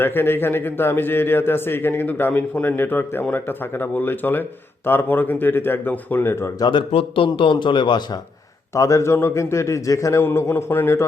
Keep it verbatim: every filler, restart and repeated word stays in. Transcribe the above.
দেখেন, এইখানে কিন্তু আমি যে এরিয়াতে আছি, এখানে কিন্তু গ্রামীণ ফোনের নেটওয়ার্ক তেমন একটা থাকে না বললেই চলে। তারপরও কিন্তু এটিতে একদম ফুল নেটওয়ার্ক। যাদের প্রত্যন্ত অঞ্চলে বাসা, তাদের জন্য কিন্তু এটি যেখানে অন্য কোনো ফোনের নেটওয়ার্ক।